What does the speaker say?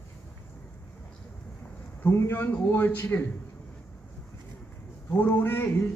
동년 5월 7일 도론의